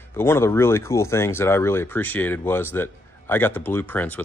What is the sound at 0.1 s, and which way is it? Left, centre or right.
Speech, centre.